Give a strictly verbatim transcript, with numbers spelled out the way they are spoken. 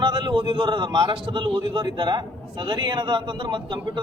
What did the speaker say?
ಪೂನಾದಲ್ಲಿ ಓದಿದವರು ಅದಾರ, ಮಹಾರಾಷ್ಟ್ರದಲ್ಲಿ ಓದಿದವರು ಇದ್ದಾರ. ಸದರಿ ಏನದ ಅಂತಂದ್ರೆ ಮತ್ತೆ ಕಂಪ್ಯೂಟರ್.